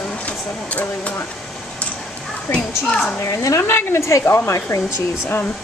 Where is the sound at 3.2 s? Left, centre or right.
Left.